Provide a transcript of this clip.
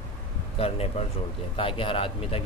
करने पर जोर दिया, ताकि हर आदमी तक।